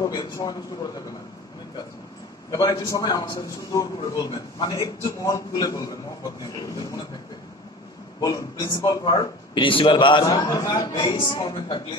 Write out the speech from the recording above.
হবে, এত সময় নষ্ট করা যাবে না, অনেক কাজ। এবার একটু সময় আমার সাথে সুন্দর করে বলবেন, মানে একটু মন খুলে বলবেন, মহব্বত নিয়ে বলবেন, মনে থাকবে। বলুন, principal verb. Principal verb. Base ফর্মে থাকলে।